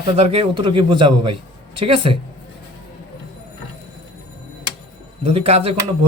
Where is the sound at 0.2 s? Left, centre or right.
Right.